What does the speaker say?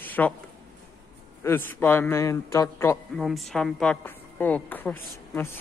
Shop is where me and Dad got Mum's handbag for Christmas.